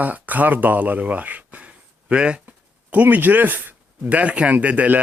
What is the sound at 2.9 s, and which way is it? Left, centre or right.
Speech, right.